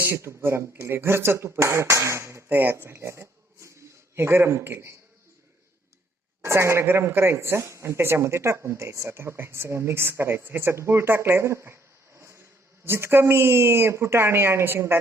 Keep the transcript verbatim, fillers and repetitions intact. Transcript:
देशी तूप गरम केले, घरचं तूप आहे बरं का माझं हे तयार झालेलं. हे गरम केले, चांगलं गरम करायचं आणि त्याच्यामध्ये टाकून द्यायचं. आता हो का, हे सगळं मिक्स करायचं. ह्याच्यात गूळ टाकलाय बरं का. जितकं मी फुटाणे आणि शेंगदाणे.